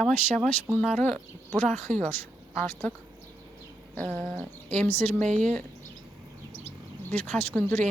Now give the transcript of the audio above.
Yavaş yavaş bunları bırakıyor artık. Emzirmeyi birkaç gündür.